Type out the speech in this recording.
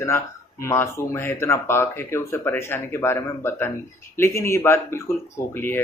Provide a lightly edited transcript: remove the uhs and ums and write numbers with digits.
इतना मासूम है, इतना पाक है कि उसे परेशानी के बारे में पता नहीं। लेकिन ये बात बिल्कुल खोखली है।